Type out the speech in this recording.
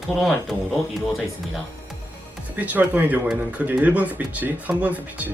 토론 활동으로 이루어져 있습니다. 스피치 활동의 경우에는 크게 1분 스피치, 3분 스피치,